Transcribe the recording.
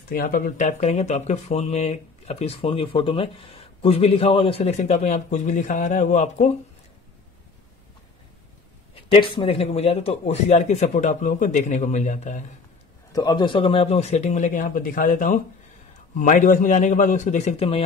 तो यहाँ पर आप लोग टैप करेंगे तो आपके फ़ोन में, आपके इस फ़ोन की फोटो में कुछ भी लिखा होगा दोस्तों, देख सकते हैं आप यहाँ पर कुछ भी लिखा आ रहा है वो आपको टेक्स्ट में देखने को मिल जाता है। तो OCR की सपोर्ट आप लोगों को देखने को मिल जाता है। तो अब दोस्तों अगर मैं आप लोगों को सेटिंग में लेके यहाँ पर दिखा देता हूँ, माई डिवाइस में जाने के बाद दोस्तों देख सकते हैं मैं।